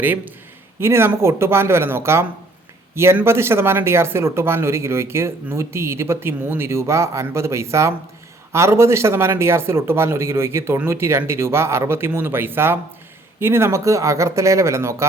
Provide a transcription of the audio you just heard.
ഇനി നമുക്ക് ഒട്ടുപാലിന്റെ വില നോക്കാം. 80% DRCയിൽ ഒട്ടുപാലിന് ഒരു കിലോയ്ക്ക് 123 രൂപ 50 പൈസ. 60% DRCയിൽ ഒട്ടുപാലിന് ഒരു കിലോയ്ക്ക് 92 രൂപ 63 പൈസ. ഇനി നമുക്ക് അഗർത്തലയിലെ വില നോക്കാം.